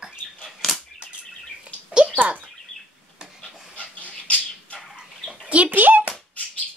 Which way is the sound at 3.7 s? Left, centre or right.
Left.